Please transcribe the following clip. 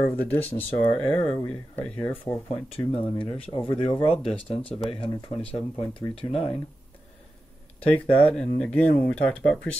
Over the distance, so our error right here, 4.2 millimeters, over the overall distance of 827.329. Take that, and again, when we talked about